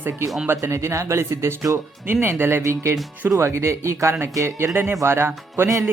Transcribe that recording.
ಒಂಬತ್ತನೇ ದಿನ ಗಳಿಸಿದ್ದೆಷ್ಟು? ನಿನ್ನೆಯಿಂದಲೇ ವೀಕೆಂಡ್ ಶುರುವಾಗಿದೆ. ಈ ಕಾರಣಕ್ಕೆ ಎರಡನೇ ವಾರ ಕೊನೆಯಲ್ಲಿ.